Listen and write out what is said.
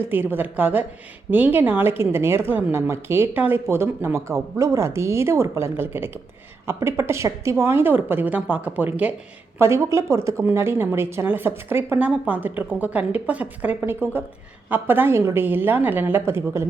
தீர்வதற்காக நீங்கள் நாளைக்கு இந்த நேரத்தில் நம்ம கேட்டாலே போதும், நமக்கு அவ்வளோ ஒரு அதீத ஒரு பலன்கள் கிடைக்கும். அப்படிப்பட்ட சக்தி வாய்ந்த ஒரு பதிவு தான் பார்க்க போகிறீங்க. பதிவுக்குள்ளே போகிறதுக்கு முன்னாடி நம்முடைய சேனலை சப்ஸ்கிரைப் பண்ணாமல் பார்த்துட்ருக்கோங்க, கண்டிப்பாக சப்ஸ்கிரைப் பண்ணிக்கோங்க. அப்போ தான் எங்களுடைய எல்லா நல்ல நல்ல பதிவுகளும்.